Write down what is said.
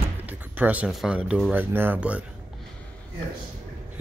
The compressor in front of the door right now, but yes.